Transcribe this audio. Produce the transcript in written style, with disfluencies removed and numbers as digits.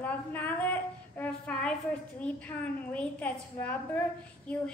Love mallet or a 5 or 3 pound weight that's rubber. You